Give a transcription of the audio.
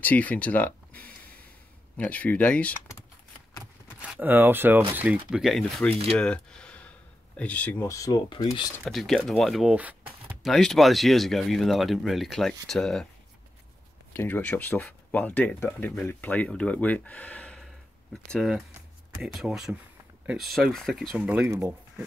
Teeth into that next few days. Also, obviously, we're getting the free Age of Sigmar Slaughterpriest. I did get the White Dwarf. Now, I used to buy this years ago, even though I didn't really collect Games Workshop stuff. Well, I did, but I didn't really play it or do it with it. But it's awesome. It's so thick, it's unbelievable.